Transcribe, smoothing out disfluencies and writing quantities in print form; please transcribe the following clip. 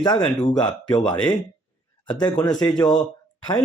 သခံတဦးကပြောပါတယ်။အသက်70ကျော်ထိုင်း